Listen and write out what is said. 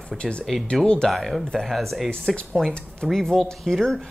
Which is a dual diode that has a 6.3 volt heater.